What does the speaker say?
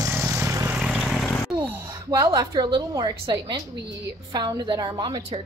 Well, after a little more excitement, we found that our monitor